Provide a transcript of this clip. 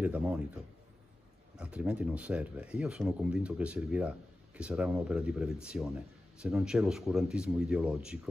Da monito, altrimenti non serve. E io sono convinto che servirà, che sarà un'opera di prevenzione. Se non c'è l'oscurantismo ideologico,